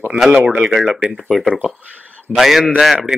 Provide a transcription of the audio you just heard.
நல்ல உடல்கள் அப்படின்ட்டு போயிட்டு இருக்கோம். பயந்த அப்படின்னு.